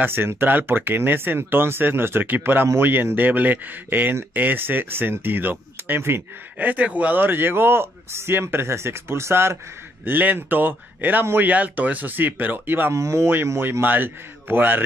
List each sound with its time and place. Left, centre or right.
0.0 s speech: right
6.6 s speech: right
10.0 s speech: right
12.9 s speech: right
13.5 s speech: right